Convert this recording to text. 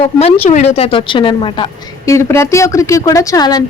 ఒక మంచి వీడియోతో అయితే వచ్చాను అనమాట. ఇది ప్రతి ఒక్కరికి కూడా చాలా అంటే.